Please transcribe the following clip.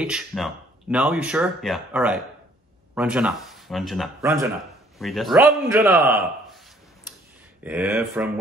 No. No, you sure? Yeah. All right. Raanjhanaa. Raanjhanaa. Raanjhanaa. Read this. Raanjhanaa. Yeah, from